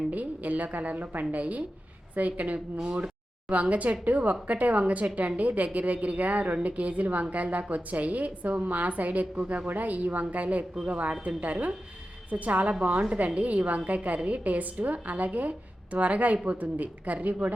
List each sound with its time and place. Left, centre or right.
0.1 s a woman's voice: right